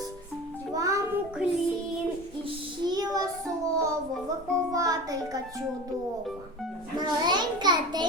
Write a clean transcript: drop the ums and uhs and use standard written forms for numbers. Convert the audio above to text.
Вам уклін і щире слово, вихователька чудова. Маленька.